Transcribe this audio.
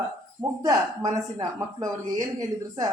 ಮುಗ್ಧ ಮನಸ್ಸಿನ ಮಕ್ಕಳು, ಅವರಿಗೆ ಏನು ಹೇಳಿದ್ರು ಸಹ.